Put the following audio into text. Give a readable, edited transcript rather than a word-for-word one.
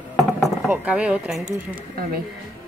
Ojo, cabe otra incluso. A ver.